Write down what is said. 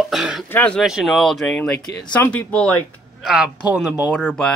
Transmission oil drain, like some people like pulling the motor, but